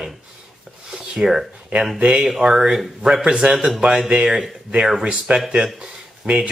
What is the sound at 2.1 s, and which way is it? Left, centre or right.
Speech, centre.